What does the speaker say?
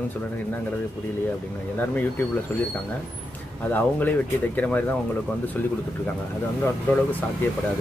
சொல்கிறது என்னங்கிறது புரியலையே அப்படின்னு எல்லாருமே யூடியூப்பில் சொல்லியிருக்காங்க. அது அவங்களே வெட்டி தைக்கிற மாதிரி தான் உங்களுக்கு வந்து சொல்லி கொடுத்துட்ருக்காங்க. அது வந்து அந்த அளவுக்கு சாத்தியப்படாது.